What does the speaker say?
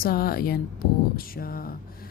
Ayan po siya.